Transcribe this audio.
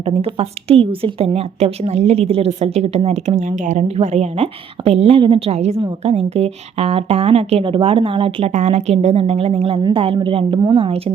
കേട്ടോ. നിങ്ങൾക്ക് ഫസ്റ്റ് യൂസിൽ തന്നെ അത്യാവശ്യം നല്ല രീതിയിൽ റിസൾട്ട് കിട്ടുന്നതായിരിക്കും, ഞാൻ ഗ്യാരണ്ടി പറയുകയാണ്. അപ്പോൾ എല്ലാവരും ഒന്ന് ട്രൈ ചെയ്ത് നോക്കുക. നിങ്ങൾക്ക് ടാനൊക്കെ ഉണ്ട്, ഒരുപാട് നാളായിട്ടുള്ള ടാനൊക്കെ ഉണ്ടെന്നുണ്ടെങ്കിൽ നിങ്ങൾ എന്തായാലും ഒരു 2-3 ആഴ്ച.